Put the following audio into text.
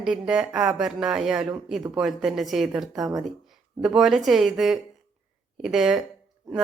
ന്റെ ആഭരണമായാലും ഇതുപോലെ തന്നെ ചെയ്തെടുത്താൽ മതി. ഇതുപോലെ ചെയ്ത് ഇതേ.